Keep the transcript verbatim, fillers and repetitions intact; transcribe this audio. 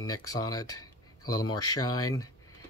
Nicks on it, a little more shine.